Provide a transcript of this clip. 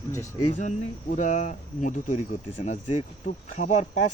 এই জন্যে ওরা মধু তৈরি করতেছে না, যেটুক খাবার পাচ্ছে।